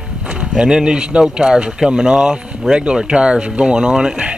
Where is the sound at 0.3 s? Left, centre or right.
Right.